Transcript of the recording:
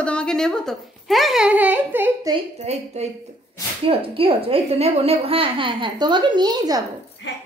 তোমাকে নেবো তো? হ্যাঁ হ্যাঁ হ্যাঁ, এই তো এই তো এই তো এই তো এই তো, কি হচ্ছে কি হচ্ছে, এই তো নেবো নেবো, হ্যাঁ হ্যাঁ হ্যাঁ, তোমাকে নিয়েই যাবো।